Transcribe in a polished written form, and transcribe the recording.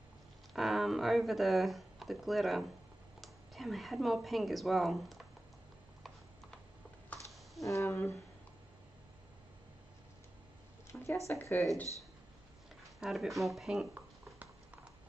Over the glitter. Damn, I had more pink as well. I guess I could add a bit more pink.